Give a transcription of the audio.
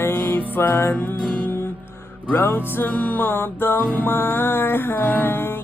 ฝัน เราจะมอบดอกไม้ให้